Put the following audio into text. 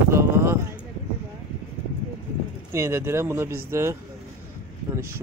Yenə də deyirəm, buna bizdə yəni.